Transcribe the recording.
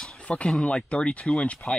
Fucking like 32-inch pipe.